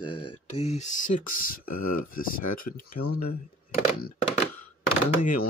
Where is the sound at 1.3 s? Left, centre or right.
Left.